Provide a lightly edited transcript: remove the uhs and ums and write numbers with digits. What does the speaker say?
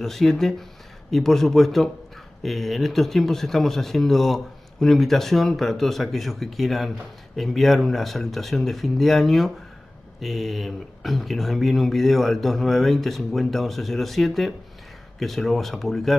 07. Y por supuesto, en estos tiempos estamos haciendo una invitación para todos aquellos que quieran enviar una salutación de fin de año, que nos envíen un video al 2920 50 11 07, que se lo vamos a publicar.